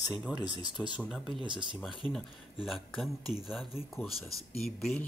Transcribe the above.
Señores, esto es una belleza. Se imagina la cantidad de cosas y.